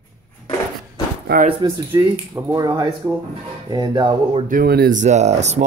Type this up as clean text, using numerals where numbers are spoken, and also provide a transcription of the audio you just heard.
All right, it's Mr. G, Memorial High School, and what we're doing is small.